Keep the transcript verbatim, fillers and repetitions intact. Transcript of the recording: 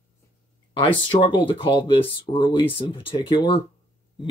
I struggle to call this release in particular.